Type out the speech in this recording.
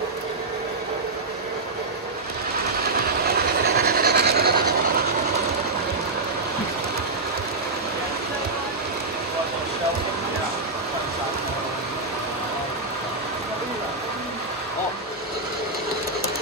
(no speech)